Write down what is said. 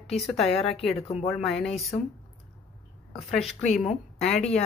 Patties തയ്യാറാക്കി എടുക്കുമ്പോൾ മയണൈസും fresh ക്രീമും ആഡ്.